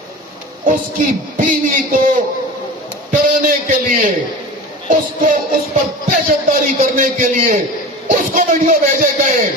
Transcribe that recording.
उसकी बीवी को डराने के लिए, उसको उस पर दहशतकारी करने के लिए उसको वीडियो भेजे गए।